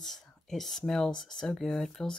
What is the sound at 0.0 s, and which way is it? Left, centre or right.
Speech, centre.